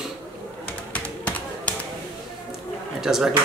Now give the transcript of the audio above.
It has back.